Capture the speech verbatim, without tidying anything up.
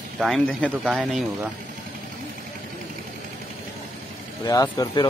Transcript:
Time देंगे तो काहे नहीं होगा, प्रयास करते रहो।